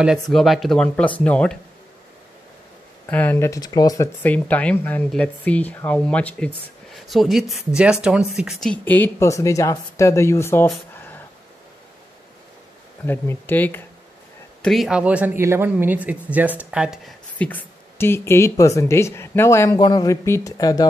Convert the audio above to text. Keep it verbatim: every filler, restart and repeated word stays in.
Let's go back to the OnePlus Nord and let it close at the same time, and let's see how much it's. So it's just on sixty-eight percent after the use of, let me take three hours and eleven minutes, it's just at sixty-eight percentage. Now I am gonna repeat uh, the